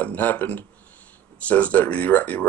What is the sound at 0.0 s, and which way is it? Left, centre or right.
Speech, left.